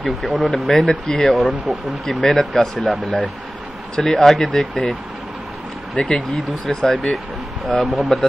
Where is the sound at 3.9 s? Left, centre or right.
Centre.